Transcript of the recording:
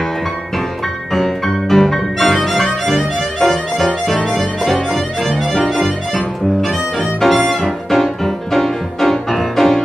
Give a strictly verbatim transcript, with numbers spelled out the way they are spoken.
(no speech)